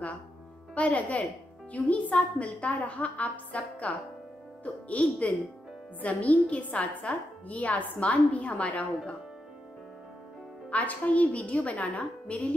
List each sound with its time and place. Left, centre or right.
0.7 s a woman's voice: left
10.7 s a woman's voice: left